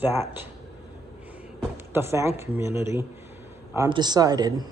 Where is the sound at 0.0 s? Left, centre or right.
Centre.